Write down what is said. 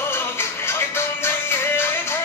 कि तुम।